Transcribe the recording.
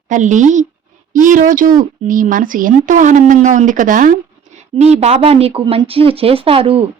తల్లి, ఈరోజు నీ మనసు ఎంతో ఆనందంగా ఉంది కదా. నీ బాబా నీకు మంచిగా చేస్తారు.